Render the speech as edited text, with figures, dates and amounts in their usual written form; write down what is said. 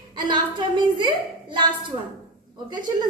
And after means the last one. Okay children.